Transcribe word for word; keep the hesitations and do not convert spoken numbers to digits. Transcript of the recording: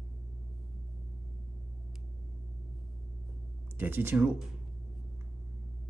点击进入。